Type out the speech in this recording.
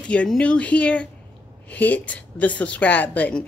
If you're new here, hit the subscribe button.